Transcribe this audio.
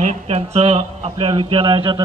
आहेत, त्यांचं आपल्या विद्यालयाच्या.